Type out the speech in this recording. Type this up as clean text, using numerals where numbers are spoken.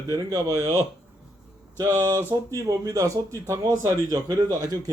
되는가 봐요. 자, 소띠 봅니다. 소띠 탕화살이죠. 그래도 아주.